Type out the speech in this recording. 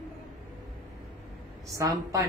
Sampai.